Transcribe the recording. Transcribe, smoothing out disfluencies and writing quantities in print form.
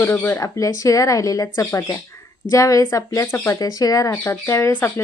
बरोबर आपल्या शिळ्या राहिलेल्या चपात्या. ज्यावेळेस आपल्या चपात्या शिळ्या राहतात त्यावेळेस आपल्याला.